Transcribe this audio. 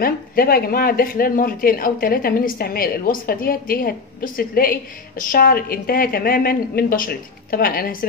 تمام. ده بقى يا جماعة ده خلال مرتين أو ثلاثة من استعمال الوصفة دي هتبص تلاقي الشعر انتهى تماما من بشرتك. طبعا أنا هسيبها.